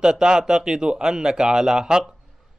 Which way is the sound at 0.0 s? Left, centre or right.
Centre.